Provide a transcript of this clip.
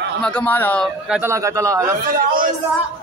咁啊，今晚就計得啦，計得啦，係咯。